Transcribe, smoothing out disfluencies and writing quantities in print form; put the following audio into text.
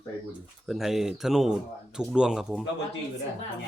เพิ่นให้ธนูทุกดวงครับผม เราบ่จื้อได้